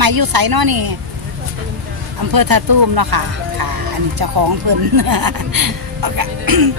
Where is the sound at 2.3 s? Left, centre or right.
Right.